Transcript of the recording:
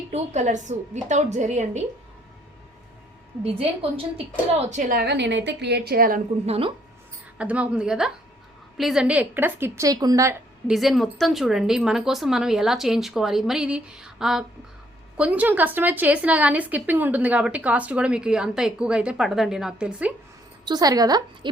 Two colours without zari అండి. Design కొంచెం థిక్గా వచ్చేలాగా నేనైతే క్రియేట్ చేయాలనుకుంటున్నాను. అర్థమవుతుంది కదా? ప్లీజ్ అండి, ఎక్కడ స్కిప్ చేయకుండా డిజైన్ మొత్తం చూడండి. మన కోసం మనం ఎలా చేయించుకోవాలి. మరి ఇది కొంచెం కస్టమైజ్ చేసినా కానీ స్కిప్పింగ్ ఉంటుంది కాబట్టి కాస్ట్ కూడా మీకు అంత ఎక్కువగా అయితే పడదండి నాకు తెలిసి. చూసారు కదా.